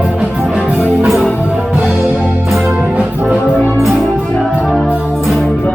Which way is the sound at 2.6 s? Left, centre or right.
Right.